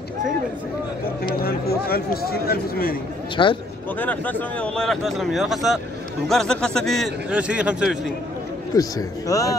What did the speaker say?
1060 1080. شحال؟ وكاين 1100 والله الا 1100 خاصها بقرصك خاصها في 20 25. بزاف.